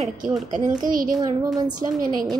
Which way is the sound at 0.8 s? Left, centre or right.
Right.